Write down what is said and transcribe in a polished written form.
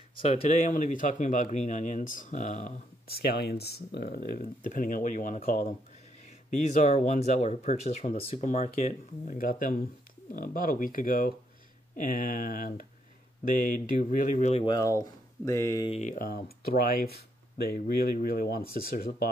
So today I'm going to be talking about green onions, scallions, depending on what you want to call them. These are ones that were purchased from the supermarket. I got them about a week ago, and they do really, really well. They thrive. They really, really want to survive.